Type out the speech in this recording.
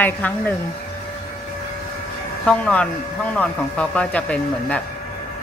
ครั้งหนึ่ง ห้องนอนของเขาก็จะเป็นเหมือนแบบ